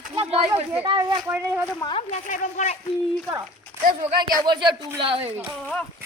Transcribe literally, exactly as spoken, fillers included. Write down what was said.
એટલે ગોમનો ગેટ આવ્યો યાર, કોઈ નહીં હોય તો મારો flash light on કરો, ઈ કરો. એ છોકરાને કહેવું પડશે ટ્યુબ લાવે એવી. ઓહો.